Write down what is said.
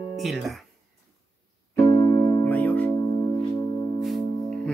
Y la mayor.